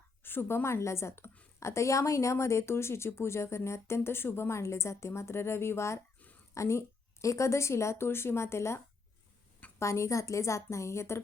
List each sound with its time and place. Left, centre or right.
0.2 s a woman's voice: left
6.5 s a woman's voice: left
9.7 s a woman's voice: left